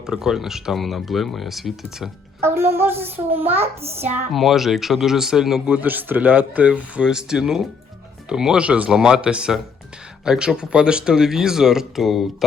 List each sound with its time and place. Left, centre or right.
0.0 s speech: centre
3.6 s child singing: centre
4.1 s speech: centre